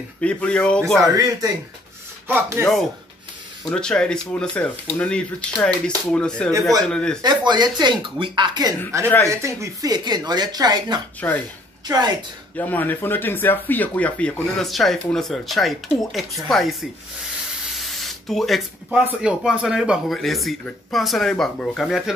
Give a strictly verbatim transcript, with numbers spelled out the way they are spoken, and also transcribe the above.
People, yo, go on. This a real thing. Hotness. Yo, you try this for yourself. You don't need to try this for yourself. If all, this. If all you think we acting, and if all you think we faking, or you try it now. Try. Try it. Yeah, man, if you don't think say a fake, we a fake. You just try for yourself. Try two X spicy. two X. Pass, yo, pass on the back with the seat. Pass on the back, bro. Come here, tell.